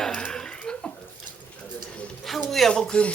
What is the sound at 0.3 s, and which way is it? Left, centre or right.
Chuckle, left.